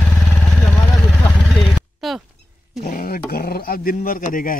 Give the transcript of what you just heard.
अभी हमारा तो घर अब दिन भर करेगा।